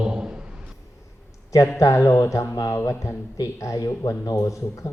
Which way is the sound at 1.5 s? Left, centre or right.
Left.